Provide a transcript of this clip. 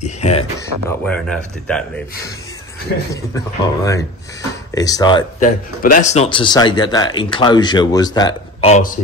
Yeah, like where on earth did that live? You know what I mean? It's like, but that's not to say that that enclosure was that RC.